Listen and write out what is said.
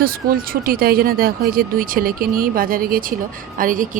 School ছুটি, তাই জন্য দেখো এই যে দুই ছেলেকে নিয়েই বাজারে গেছিলো। আর এই যে।